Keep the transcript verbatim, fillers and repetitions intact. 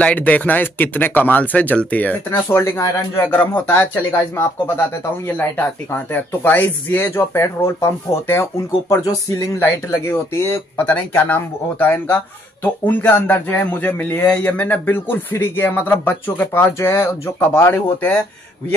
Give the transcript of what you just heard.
Light देखना है कितने कमाल से जलती है। इतना सोल्डरिंग आयरन जो है गर्म होता है। चलिए गाइस मैं आपको बता देता हूँ ये लाइट आती कहाँ से है। तो गाइस ये जो पेट्रोल पंप होते हैं उनके ऊपर जो सीलिंग लाइट लगी होती है, पता नहीं क्या नाम होता है इनका, तो उनके अंदर जो है मुझे मिली है। ये मैंने बिल्कुल फ्री किया है, मतलब बच्चों के पास जो है जो कबाड़े होते हैं। ये।